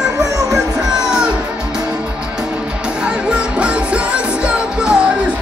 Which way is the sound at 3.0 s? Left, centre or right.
Centre.